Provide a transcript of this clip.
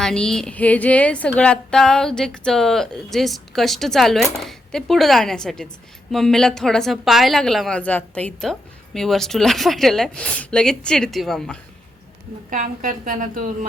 आणि हे जे सगळं आत्ता जे जे कष्ट चालू आहे ते पुढं जाण्यासाठीच. मम्मीला थोडासा पाय लागला माझा आत्ता इथं, मी वरस्टूला पाठवलाय, लगेच चिडती मम्मा. मग काम करताना तू.